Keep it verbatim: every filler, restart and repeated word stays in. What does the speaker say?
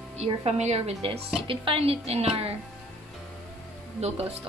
You're familiar with this. You can find it in our local store.